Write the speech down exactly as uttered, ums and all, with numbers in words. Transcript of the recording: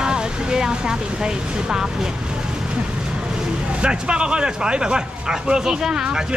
儿子月亮虾饼可以吃八片。来，一百块块，一百一百块，啊，不啰嗦。来这边。